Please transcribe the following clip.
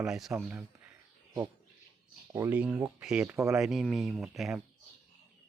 ไหล่ซ่อมนะครับ พวก โกลิงพวกเพจพวกอะไรนี่มีหมดเลยครับ